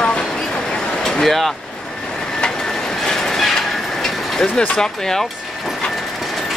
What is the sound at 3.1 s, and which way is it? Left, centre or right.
Train, centre.